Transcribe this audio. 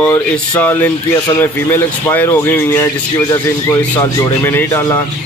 और इस साल इनकी असल में फ़ीमेल एक्सपायर हो गई हुई हैं, जिसकी वजह से इनको इस साल जोड़े में नहीं डाला।